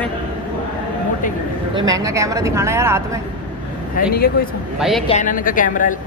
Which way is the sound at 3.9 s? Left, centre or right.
Left.